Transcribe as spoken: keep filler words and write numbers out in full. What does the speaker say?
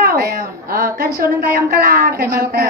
Ayaw. Ah, kansunan tayo ang kalag. Kanson tayo.